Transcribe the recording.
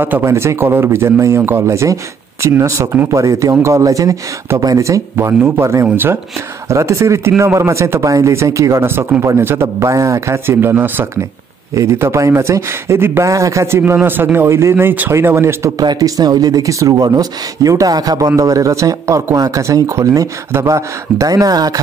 तपाईले चाहिँ कलर भिजनमा यी अङ्कहरूलाई चाहिँ चिन्न सक्नु पर्यो। त्यो अङ्कहरूलाई चाहिँ तपाईले चाहिँ भन्नुपर्ने हुन्छ। र त्यसैगरी 3 नम्बरमा चाहिँ तपाईले चाहिँ के गर्न सक्नुपर्ने हुन्छ त बायाँ आँखा चिम्लन सक्ने। यदि तपाईमा चाहिँ यदि बायाँ आँखा चिम्लन सक्ने अहिले नै छैन भने यस्तो प्र्याक्टिस चाहिँ अहिलेदेखि सुरु गर्नुहोस्। एउटा आँखा बन्द गरेर चाहिँ अर्को आँखा चाहिँ खोल्ने अथवा दाहिना आँखा।